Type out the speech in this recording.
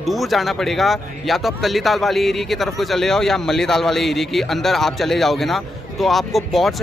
दूर जाना पड़ेगा, या तो आप तल्लीताल वाले एरिया की तरफ को चले जाओ या मल्लीताल वाले एरिया के अंदर आप चले जाओगे ना तो आपको बहुत से